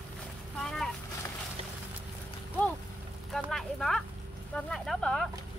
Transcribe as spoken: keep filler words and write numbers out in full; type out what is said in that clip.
Khoai này. Cô, cầm lại bó. Cầm lại đó bó.